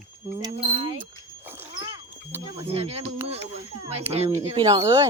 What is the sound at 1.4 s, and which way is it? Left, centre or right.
Cat, centre.